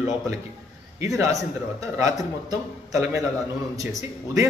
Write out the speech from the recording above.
లోపలికి. ఇది రాసిన తర్వాత రాత్రి మొత్తం తల మీద అలా నూనె ఉంచేసి ఉదయం.